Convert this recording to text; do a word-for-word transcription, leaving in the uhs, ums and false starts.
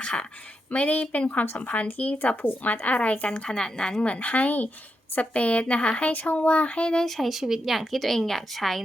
ค่ะ ไม่ได้เป็นความสัมพันธ์ที่จะผูกมัดอะไรกันขนาดนั้น เหมือนให้ space นะคะ ให้ช่องว่างให้ได้ใช้ชีวิตอย่างที่ตัวเองอยากใช้